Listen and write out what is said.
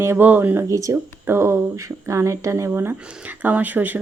নেবো অন্য কিছু, তো কানেরটা নেবো না। তো আমার শ্বশুর।